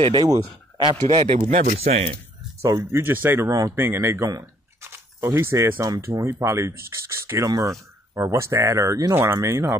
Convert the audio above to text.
They was, after that, they was never the same. So you just say the wrong thing and they going. So he said something to him. He probably skid him or what's that, or you know what I mean. You know how